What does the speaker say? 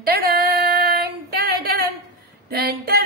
टडन टडन.